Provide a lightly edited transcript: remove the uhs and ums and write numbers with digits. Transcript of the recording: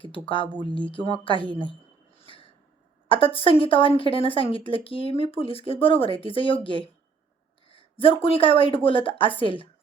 की तू का बोलली किंवा काही नाही. आता संगीता वानखेडेनं सांगितलं की मी पोलीस केस, बरोबर आहे, तिचं योग्य आहे. जर कुणी काय वाईट बोलत असेल.